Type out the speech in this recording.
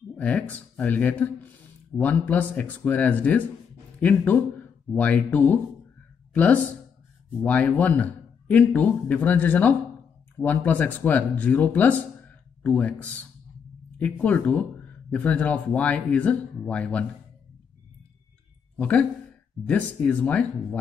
x, I will get 1 plus x square as it is into y2 plus y1 into differentiation of 1 plus x square, 0 plus 2x, equal to differentiation of y is y1. Okay, this is my.